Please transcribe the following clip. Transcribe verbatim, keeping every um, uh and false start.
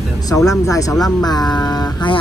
sáu mươi lăm, dài sáu mươi lăm mà hai.